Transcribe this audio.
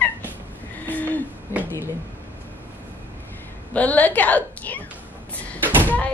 You're dealing. But look how cute.